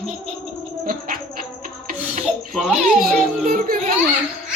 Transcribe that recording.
সুন্দর করে।